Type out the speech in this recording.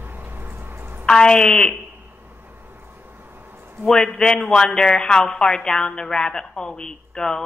I would then wonder how far down the rabbit hole we go.